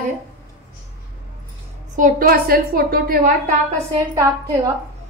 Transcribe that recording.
आहे. फोटो असेल फोटो ठेवा, टाक असेल टाक ठेवा.